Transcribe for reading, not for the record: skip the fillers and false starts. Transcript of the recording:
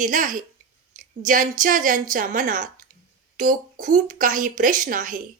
दिला आहे. ज्यांच्या ज्यांच्या मनात तो खूप काही प्रश्न आहे.